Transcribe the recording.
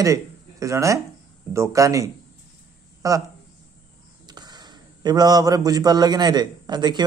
ରେ? ସେ ଜଣେ ଦୋକାନୀ। ହେଲା, ଏଇଭଳିଆ ଭାବରେ ବୁଝିପାରିଲ କି ନାଇଁ ରେ? ଦେଖିବା।